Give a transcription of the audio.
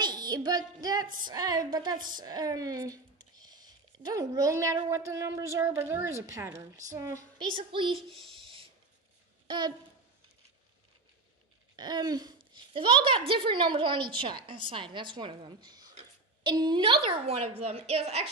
But that's it doesn't really matter what the numbers are, but there is a pattern. So basically, they've all got different numbers on each side. That's one of them. Another one of them is actually.